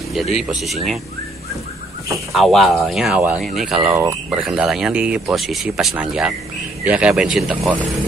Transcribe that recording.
Jadi posisinya awalnya ini kalau berkendalanya di posisi pas nanjak, dia kayak bensin tekor.